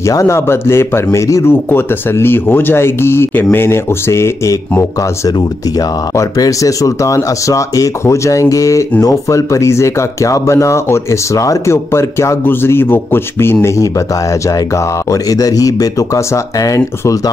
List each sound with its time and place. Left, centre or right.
0.0 s speech: left
1.5 s speech: left
6.1 s speech: left
11.7 s speech: left